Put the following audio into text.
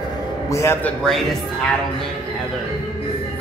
We have the greatest paddle game ever.